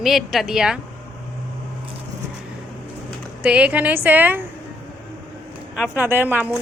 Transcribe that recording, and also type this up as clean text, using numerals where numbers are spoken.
মেয়েরটা দিয়া। তো এখানে হইছে আপনাদের মামুন।